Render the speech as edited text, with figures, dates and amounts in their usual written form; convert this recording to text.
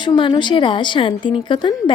মানুষেরা শান্তিনিকেতন।